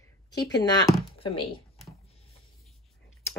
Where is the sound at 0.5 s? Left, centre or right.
Centre.